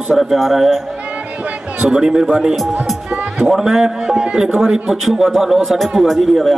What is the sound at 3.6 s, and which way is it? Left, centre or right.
A man's voice, centre.